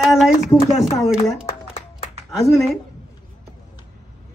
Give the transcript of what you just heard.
Lines खूप जास्त आवडल्या. अजून आहे.